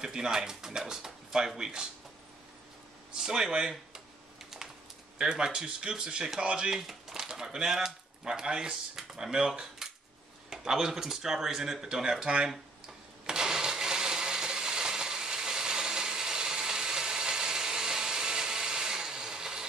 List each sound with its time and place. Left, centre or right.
0.0 s speech: centre
3.2 s typing: centre
5.2 s speech: right
6.9 s speech: centre
13.3 s a sound: centre